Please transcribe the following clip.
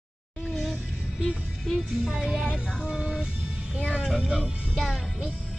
Upside down.